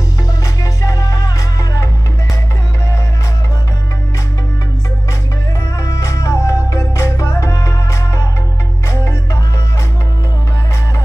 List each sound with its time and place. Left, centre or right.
0.8 s music: left
5.8 s music: left